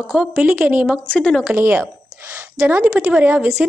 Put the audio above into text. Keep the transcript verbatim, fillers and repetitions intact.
හෝ පිළිගැනීමක් සිදු නොකළේය. ජනාධිපතිවරයා විසින්.